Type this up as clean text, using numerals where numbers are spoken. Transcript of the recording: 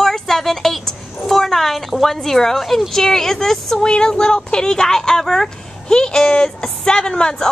478-4910. And Jerry is the sweetest little pitty guy ever. He is 7 months